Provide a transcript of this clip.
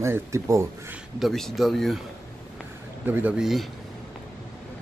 Tipo WCW, WWE.